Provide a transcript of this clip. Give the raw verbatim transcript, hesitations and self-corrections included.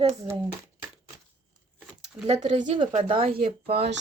Терези. Для Терезів випадає паж.